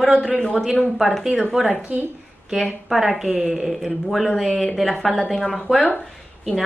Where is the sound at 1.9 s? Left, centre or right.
Right.